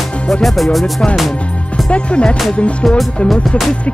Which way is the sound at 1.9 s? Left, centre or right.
Left.